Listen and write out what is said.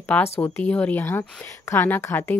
पास होती है और यहाँ खाना खाते।